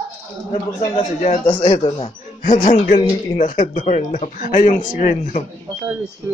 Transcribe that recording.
Nabuksan kasi dyan, tapos eto na. Natanggal yung pinaka-doorknob. Ay, yung screen knob.